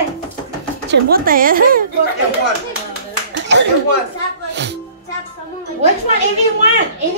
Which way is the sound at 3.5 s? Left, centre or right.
Right.